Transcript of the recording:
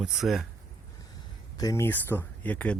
Це те місто, яке